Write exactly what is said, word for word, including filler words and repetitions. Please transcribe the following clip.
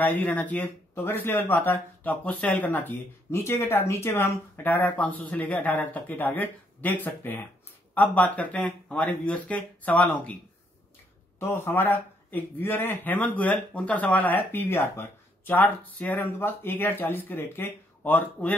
ही रहना चाहिए। तो अगर इस लेवल पर आता है तो आपको सेल करना चाहिए। नीचे के नीचे में हम अठारह हजार पांच सौ से लेकर अठारह तक के टारगेट देख सकते हैं। अब बात करते हैं हमारे व्यूअर्स के सवालों की। तो हमारा एक व्यूअर है हेमंत गोयल, उनका सवाल आया पीवीआर पर। चार शेयर है उनके पास एक हजार चालीस के रेट के और उन्हें।